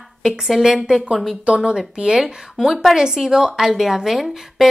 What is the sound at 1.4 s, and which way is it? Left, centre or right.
A woman's voice, right.